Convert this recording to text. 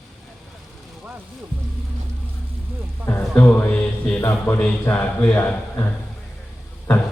โดยสิรับบริจาคเลือด ตั้ง